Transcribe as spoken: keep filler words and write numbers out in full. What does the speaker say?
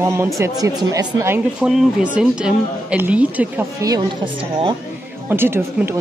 Wir haben uns jetzt hier zum Essen eingefunden. Wir sind im Elite Café und Restaurant und ihr dürft mit uns.